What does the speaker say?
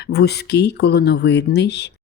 Вузький, колоновидний.